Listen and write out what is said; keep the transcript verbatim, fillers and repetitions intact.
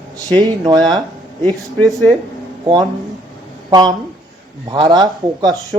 সেই নয়া এক্সপ্রেসে কনফার্ম ভাড়া প্রকাশ্য।